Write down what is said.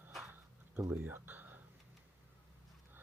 Кылыйах.